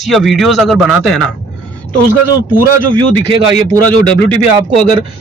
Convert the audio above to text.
या वीडियोस अगर बनाते हैं ना, तो उसका जो पूरा जो व्यू दिखेगा, ये पूरा जो WTP आपको अगर